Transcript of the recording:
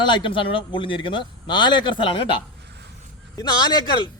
Items ആണ് ഇവിടെ കൂടുതലും ചെയ്തിരിക്കുന്നത്. 4 ഏക്കർ സ്ഥലമാണ് കേട്ടോ. ഈ 4 ഏക്കറിൽ.